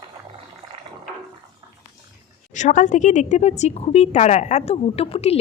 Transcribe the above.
সকাল থেকেই দেখতে পাচ্ছি খুবই তাড়া, এত হুটোপুটি।